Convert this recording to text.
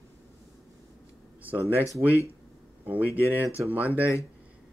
So next week, when we get into Monday,